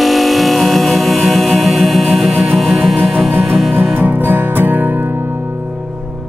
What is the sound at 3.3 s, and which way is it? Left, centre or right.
Music, right.